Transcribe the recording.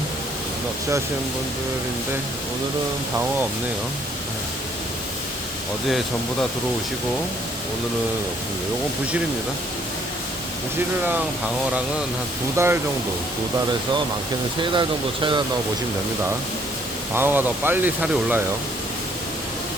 낚시하시는 분들인데 오늘은 방어가 없네요. 어제 전부 다 들어오시고 오늘은 없습니다. 요건 부실입니다. 부실이랑 방어랑은 한 2달 정도, 2달에서 많게는 3달 정도 차이 난다고 보시면 됩니다. 방어가 더 빨리 살이 올라요.